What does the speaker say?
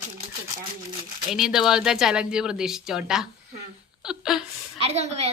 കിട്ടാൻ വേണ്ടി. ഇനി ഇതുപോലത്തെ ചലഞ്ച് പ്രതീക്ഷിച്ചോട്ടാ. അടുത്ത നമുക്ക്.